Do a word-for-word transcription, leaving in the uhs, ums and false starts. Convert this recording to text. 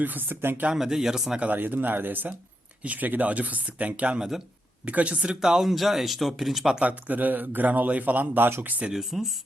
Bir fıstık denk gelmedi. Yarısına kadar yedim neredeyse. Hiçbir şekilde acı fıstık denk gelmedi. Birkaç ısırık daha alınca işte o pirinç patlaklıkları, granolayı falan daha çok hissediyorsunuz.